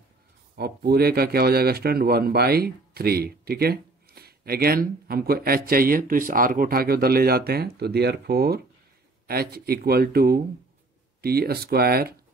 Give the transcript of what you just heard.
और पूरे का क्या हो जाएगा स्टूडेंट 1/3, ठीक है। अगेन हमको h चाहिए तो इस r को उठा के उधर ले जाते हैं, तो therefore h equal to t square।